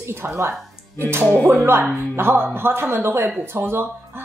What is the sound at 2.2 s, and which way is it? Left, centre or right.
Speech, right.